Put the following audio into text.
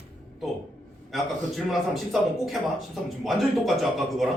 또 아까 그 질문한 사람 14번 꼭 해봐. 14번 지금 완전히 똑같죠, 아까 그거랑.